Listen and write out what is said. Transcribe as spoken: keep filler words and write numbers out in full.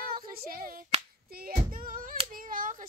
خشه. تیه دور.